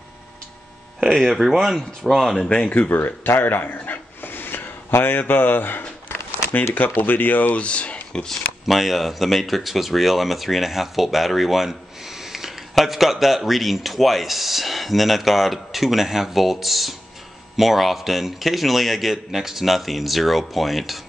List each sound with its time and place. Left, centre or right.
1.0 s speech: centre
2.4 s speech: centre
2.7 s speech: left
3.0 s dog: left
5.2 s speech: left
7.5 s speech: left
8.6 s speech: centre